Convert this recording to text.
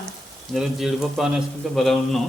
ఇందులో జీడిపప్పు అనేసుకుంటే భలే ఉన్నాం.